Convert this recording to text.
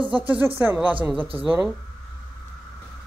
Запчасть yo'q senda, Lochinni запчасть, to'g'rimi?